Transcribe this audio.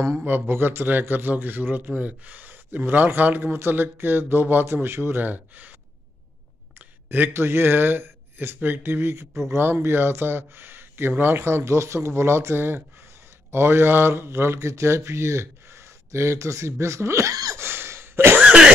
हम भुगत रहे हैं कर्ज़ों की सूरत में। इमरान खान के मुतल्लिक दो बातें मशहूर हैं। एक तो ये है, इस पर एक टीवी प्रोग्राम भी आया था कि इमरान खान दोस्तों को बुलाते हैं, आओ यार ਰਲ ਕੇ ਚਾय ਪੀਏ, ਤੇ ਤੁਸੀਂ ਬਿਸਕੁਟ।